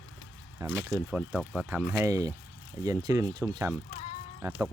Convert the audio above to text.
เมื่อคืนฝนตกก็ทำให้เย็นชื่นชุ่มฉ่ำตก